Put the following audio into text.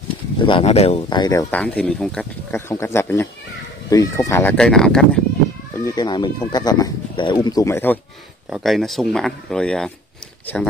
Tức là nó đều tay đều tán thì mình không cắt giật nha. Tuy không phải là cây nào cũng cắt nha. Giống như cây này mình không cắt giật này, để um tùm vậy thôi, cho cây nó sung mãn rồi sang.